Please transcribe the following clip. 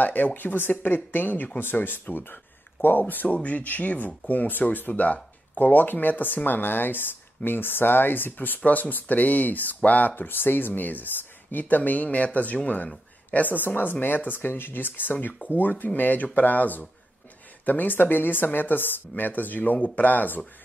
É o que você pretende com o seu estudo. Qual o seu objetivo com o seu estudar? Coloque metas semanais, mensais e para os próximos 3, 4, 6 meses. E também metas de um ano. Essas são as metas que a gente diz que são de curto e médio prazo. Também estabeleça metas de longo prazo.